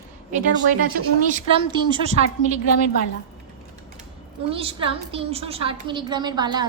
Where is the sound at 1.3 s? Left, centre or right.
Centre.